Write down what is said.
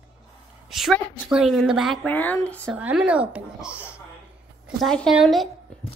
Shrek is playing in the background, so I'm gonna open this. Because I found it.